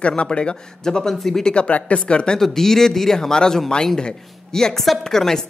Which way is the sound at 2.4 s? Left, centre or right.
Centre.